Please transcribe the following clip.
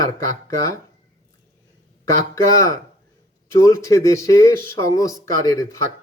Kaká Kaká, চলছে দেশে সংস্কারের ধাক্কা।